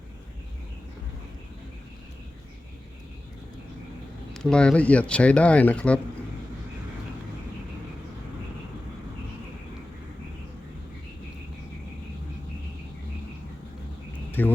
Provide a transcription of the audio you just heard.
รายละเอียดใช้ได้นะครับ ถือ